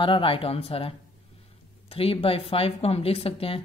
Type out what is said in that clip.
हमारा right answer है। 3/5 को हम लिख सकते हैं।